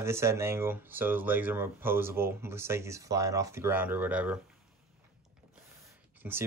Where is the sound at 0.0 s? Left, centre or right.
Centre.